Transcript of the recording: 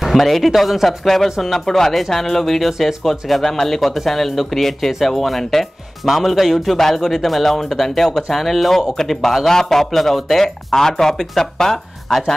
మరి 80,000 సబ్స్క్రైబర్స్ ఉన్నప్పుడు అదే ఛానల్లో వీడియోస్ చేసుకోవచ్చు కదా, మళ్ళీ కొత్త ఛానల్ ఎందుకు క్రియేట్ చేసావు అని అంటే, మామూలుగా యూట్యూబ్ ఆల్గోరిథం ఎలా ఉంటుందంటే ఒక ఛానల్లో ఒకటి బాగా పాపులర్ అవుతే ఆ టాపిక్ తప్ప ఆ